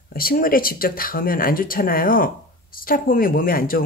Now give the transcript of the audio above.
식물에 직접 닿으면 안 좋잖아요. 스타로폼이 몸에 안 좋은.